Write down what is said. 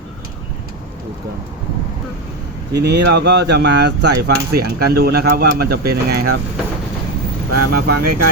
ทีนี้เราก็จะมาใส่ฟังเสียงกันดูนะครับ ว่ามันจะเป็นยังไงครับ มาฟังใกล้ๆ